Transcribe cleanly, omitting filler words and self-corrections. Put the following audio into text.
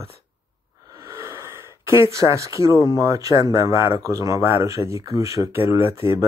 200 kilómmal csendben várakozom a város egyik külső kerületében.